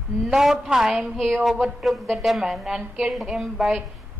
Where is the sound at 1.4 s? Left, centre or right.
Centre.